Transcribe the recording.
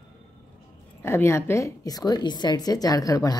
अब यहाँ पे इसको इस साइड से 4 घर बढ़ा।